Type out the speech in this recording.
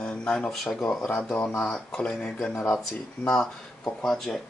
Najnowszego Radeona kolejnej generacji na pokładzie.